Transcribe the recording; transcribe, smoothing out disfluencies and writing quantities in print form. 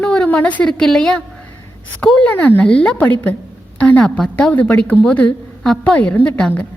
ஒரு மனசு இருக்கு இல்லையா? ஸ்கூல்ல நான் நல்லா படிப்பேன். ஆனா 10வது படிக்கும்போது அப்பா இறந்துட்டாங்க.